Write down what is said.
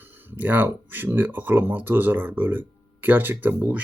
Ya şimdi akıla mantığı zarar böyle. Gerçekten bu.